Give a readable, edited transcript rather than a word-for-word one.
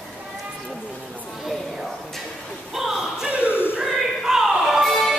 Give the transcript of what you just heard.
1, 2, 3, 4!